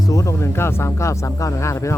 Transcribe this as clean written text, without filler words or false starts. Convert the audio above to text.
0619393915นะพี่น้อง